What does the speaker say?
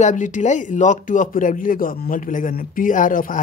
प्रोबाबिलिटीलाई log to of प्रोबाबिलिटीले multiply गर्ने, PR of.